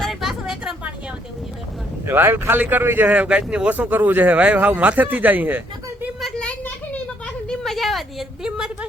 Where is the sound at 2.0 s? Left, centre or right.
Right.